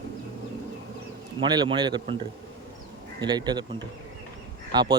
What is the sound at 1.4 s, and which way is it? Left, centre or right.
Speech, centre.